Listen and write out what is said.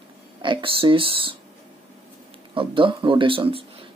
Axis of the rotations.